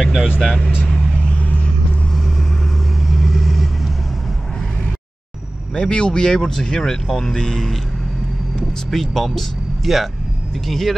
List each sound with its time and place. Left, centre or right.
0.0 s speech: centre
0.8 s vehicle: centre
3.1 s vehicle: centre
5.8 s speech: left
8.9 s speech: centre